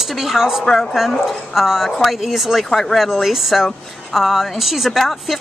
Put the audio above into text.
To be housebroken quite easily, quite readily. So, and she's about